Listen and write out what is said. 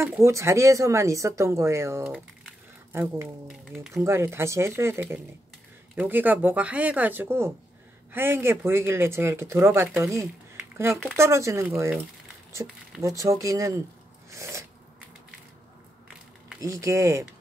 그 자리에서만 있었던 거예요. 아이고, 분갈이 다시 해줘야 되겠네. 여기가 뭐가 하얘가지고 하얀 게 보이길래 제가 이렇게 들어봤더니 그냥 뚝 떨어지는 거예요. 뭐 저기는 이게.